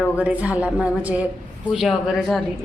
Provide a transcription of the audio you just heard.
वगैरे झाला, म्हणजे पूजा वगैरे झाली.